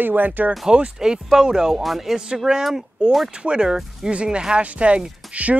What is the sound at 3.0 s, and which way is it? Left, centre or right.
Speech, right.